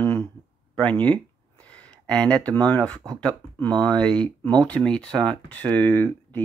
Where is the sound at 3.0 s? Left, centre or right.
Right.